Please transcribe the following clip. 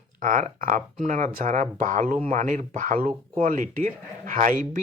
আর আপনারা যারা ভালো মানের ভালো কোয়ালিটির হাইব্রিড।